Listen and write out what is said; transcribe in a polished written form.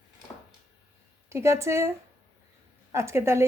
ঠিক আছে, আজকে তাহলে।